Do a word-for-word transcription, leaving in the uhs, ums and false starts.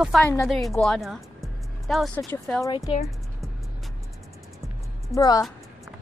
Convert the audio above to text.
Go find another iguana. That was such a fail right there. Bruh.